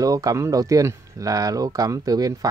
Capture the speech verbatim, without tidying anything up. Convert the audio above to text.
Lỗ cắm đầu tiên là lỗ cắm từ bên phải.